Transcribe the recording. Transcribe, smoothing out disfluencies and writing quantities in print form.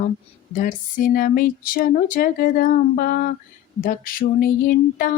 దర్శనమిచ్చను జగదాంబ. దక్షుని ఇంట.